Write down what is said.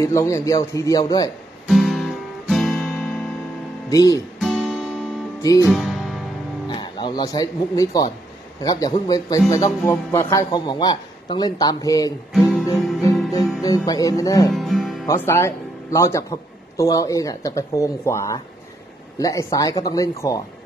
ดลงอย่างเดียวทีเดียวด้วย D G เราใช้มุกนี้ก่อนนะครับ อย่าเพิ่งไปต้องมาคาดความหวังว่าต้องเล่นตามเพลงดึงดึงดึงดึงดึงไป A minor เพราะซ้ายเราจะตัวเราเองอ่ะจะไปโพงขวา และไอ้ซ้ายก็ต้องเล่นคอร์ด